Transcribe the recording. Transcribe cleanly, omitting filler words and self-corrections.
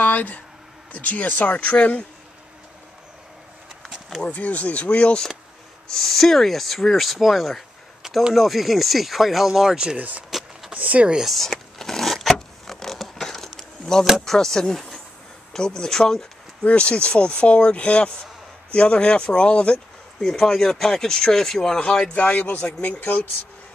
The GSR trim. More views of these wheels. Serious rear spoiler. Don't know if you can see quite how large it is. Serious. Love that press in to open the trunk. Rear seats fold forward, half, the other half or all of it. We can probably get a package tray if you want to hide valuables like mink coats.